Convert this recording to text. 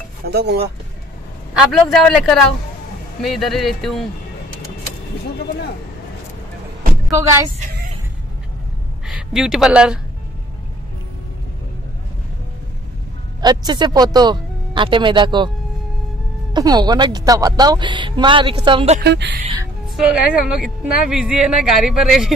आप लोग जाओ, लेकर आओ, मैं इधर ही रहती हूँ। देखो guys, beauty parlour. अच्छे से पोतो आटे मैदा को। Mogona gita patao, mari kesam. So guys, हम लोग इतना बिजी है ना, गाड़ी पर रेडी।